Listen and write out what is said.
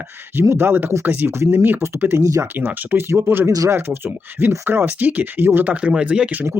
Йому дали таку вказівку, він не міг поступити ніяк інакше. Тобто його теж, він жертва в цьому. Він вкрав стільки, і його вже так тримають за яйки, що нікуди.